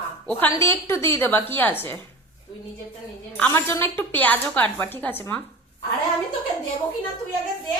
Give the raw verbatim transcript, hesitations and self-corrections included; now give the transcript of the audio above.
ওখান দিয়ে একটু দিয়ে দেবা, কি আছে? তুই নিজেরটা নিজে। আমার জন্য একটু পেঁয়াজও কাটবা, ঠিক আছে মা? আরে আমি তোকে দেবো কিনা তুই আগে দে।